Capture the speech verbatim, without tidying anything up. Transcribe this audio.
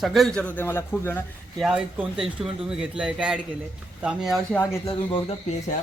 सगळे विचारत होते मला खूप जण की हा एक कोणतं इन्स्ट्रुमेंट तुम्ही घेतलं आहे, काय ॲड केले. तर आम्ही यावर्षी हा घेतला. तुम्ही बघता P S.